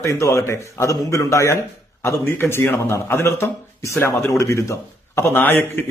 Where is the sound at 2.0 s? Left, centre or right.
Left.